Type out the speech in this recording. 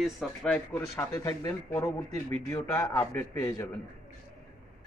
Subscribe করে সাথে থাকবেন, পরবর্তী ভিডিওটা আপডেট পেয়ে যাবেন।